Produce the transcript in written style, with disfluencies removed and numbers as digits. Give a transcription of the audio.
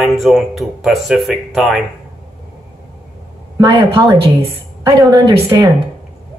Time zone to Pacific Time. My apologies. I don't understand.